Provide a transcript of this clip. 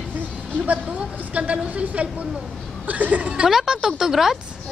Ano ba to? Iskandaloso yung cellphone mo. Wala pang tugtog, Rods?